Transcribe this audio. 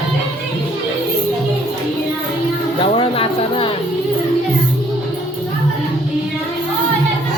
जवळ नाचा ना.